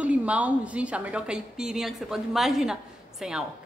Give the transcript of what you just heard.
Limão, gente, a melhor caipirinha que você pode imaginar, sem álcool.